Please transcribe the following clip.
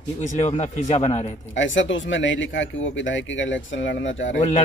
इसलिए वो अपना फिजा बना रहे थे। ऐसा तो उसमें नहीं लिखा कि वो विधायकी का इलेक्शन लड़ना चाह रहे। वो।